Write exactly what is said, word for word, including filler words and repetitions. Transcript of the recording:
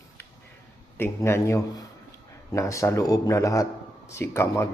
Tingnan nyo, nasa loob na lahat si Kamag.